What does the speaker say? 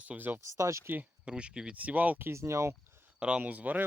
Взяв з тачки, ручки від сівалки зняв, раму зварив.